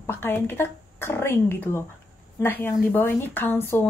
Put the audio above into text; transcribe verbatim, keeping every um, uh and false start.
Pakaian kita kering gitu loh. Nah, yang di bawah ini kanso.